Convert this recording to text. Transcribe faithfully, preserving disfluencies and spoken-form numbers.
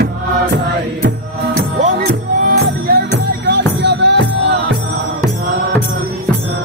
Wang Isua, ni yer bai kan ya be.